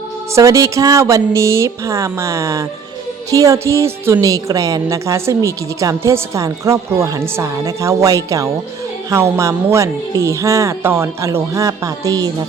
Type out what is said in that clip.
สวัสดีค่ะวันนี้พามา เที่ยวที่สุนีแกรนด์นะคะ ซึ่งมีกิจกรรมเทศกาลครอบครัวหรรษานะคะวัยเก๋าเฮามาม่วนปี 5 ตอนอโลฮาปาร์ตี้นะคะ